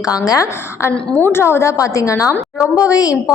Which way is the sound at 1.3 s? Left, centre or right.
Left.